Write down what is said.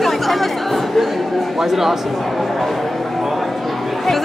Why is it awesome?